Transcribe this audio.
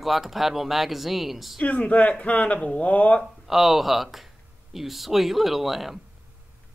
Glock compatible magazines. Isn't that kind of a lot? Oh, Huck, you sweet little lamb.